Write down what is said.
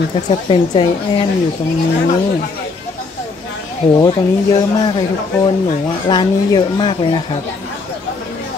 ก็จะเป็นใจแอนอยู่ตรงนี้ โห ตรงนี้เยอะมากเลยทุกคน หนูอะร้านนี้เยอะมากเลยนะครับ